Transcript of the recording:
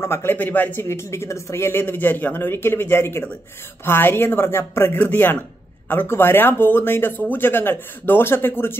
മക്കളെ പരിപാലിച്ച് വീട്ടിലിരിക്കുന്ന ഒരു സ്ത്രീയല്ലേ എന്ന് വിചാരിക്കും. അങ്ങനെ ഒരിക്കലും വിചാരിക്കരുത്. ഭാര്യ എന്ന് പറഞ്ഞാൽ പ്രകൃതിയാണ്. അവൾക്ക് വരാൻ പോകുന്നതിന്റെ സൂചകങ്ങൾ, ദോഷത്തെക്കുറിച്ച്.